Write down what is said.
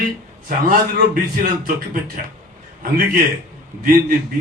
సమాధిలో బీసీలను తొక్కిపెట్టాడు. అందుకే దీన్ని.